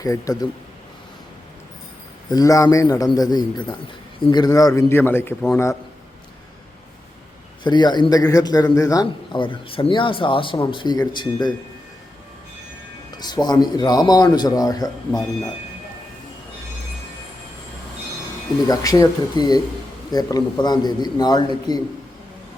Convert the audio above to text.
கேட்டதும் எல்லாமே நடந்தது இங்கு தான். இங்கிருந்து தான் அவர் விந்திய மலைக்கு போனார். சரியா? இந்த கிரகத்திலிருந்து தான் அவர் சந்நியாச ஆசிரமம் ஸ்வீகரிச்சுண்டு சுவாமி ராமானுஜராக மாறினார். இன்னைக்கு அக்ஷய திருத்தியை, ஏப்ரல் 30ஆம் தேதி. நாளைக்கு.